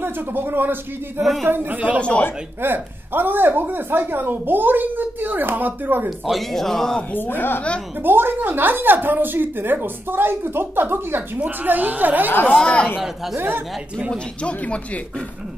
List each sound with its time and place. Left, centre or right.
0.0 s a woman's voice: right
2.0 s speech: left
2.6 s a woman's voice: right
6.0 s speech: centre
6.5 s speech: centre
7.1 s speech: left
8.0 s a woman's voice: right
11.3 s speech: right
11.7 s a woman's voice: right
12.3 s speech: left
12.6 s speech: left
14.1 s speech: left